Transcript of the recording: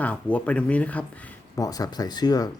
หัวไปตรงนี้นะครับ เหมาะสำหรับใส่เสื้อ